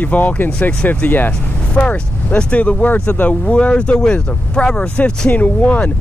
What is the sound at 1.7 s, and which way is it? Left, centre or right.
Speech, centre.